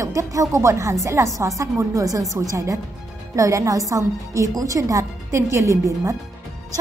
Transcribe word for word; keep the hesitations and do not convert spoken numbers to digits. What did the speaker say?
Động tiếp theo của bọn hắn sẽ là xóa sạch một nửa dân số trái đất. Lời đã nói xong, ý cũng truyền đạt, tên kia liền biến mất.